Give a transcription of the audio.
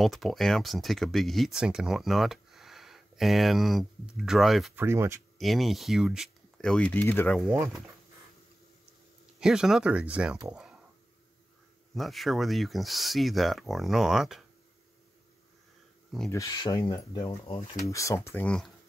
Multiple amps and take a big heatsink and whatnot and drive pretty much any huge LED that I wanted. Here's another example. Not sure whether you can see that or not. Let me just shine that down onto something.